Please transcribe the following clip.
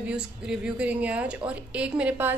Review करेंगे आज। और एक मेरे पास।